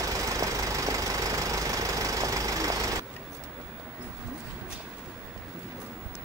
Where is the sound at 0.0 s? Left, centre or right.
Right.